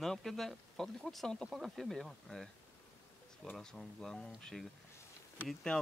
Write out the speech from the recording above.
Não, porque é falta de condição, topografia mesmo. É. A exploração lá não chega. E tem